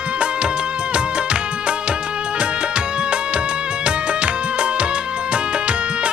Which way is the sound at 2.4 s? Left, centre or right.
Right.